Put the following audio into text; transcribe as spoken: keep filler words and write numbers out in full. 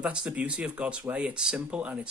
That's the beauty of God's way. It's simple and it's